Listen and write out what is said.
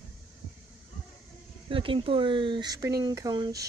Looking for spinning cones.